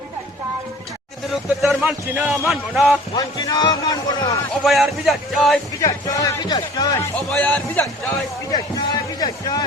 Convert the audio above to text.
অত্যাচার মানছি না, মানবো না। মানছি না, মানবো না। অভয়ার বিচার চাই। বিচার চাই, বিচার চাই। অভয়ার বিচার চাই। বিচার চাই, বিচার চাই।